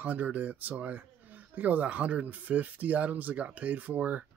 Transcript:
100. So I think I was 150 items that got paid for.